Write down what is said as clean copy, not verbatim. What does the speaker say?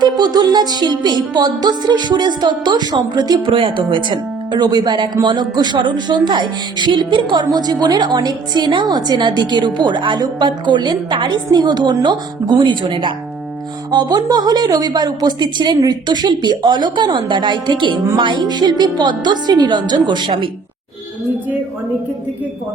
পুতুল নাচ শিল্পী পদ্মশ্রী সুরেশ দত্ত সম্প্রতি প্রয়াত হয়েছেন। রবিবার এক মনজ্ঞ স্মরণ সন্ধ্যায় শিল্পীর কর্মজীবনের অনেক চেনা অচেনা দিকের উপর আলোকপাত করলেন তারই স্নেহধন্য গুণীজনেরা। অবনমহলে রবিবার উপস্থিত ছিলেন নৃত্যশিল্পী অলকানন্দা রায় থেকে মাইম শিল্পী পদ্মশ্রী নিরঞ্জন গোস্বামী। উনি যে অনেকের থেকে।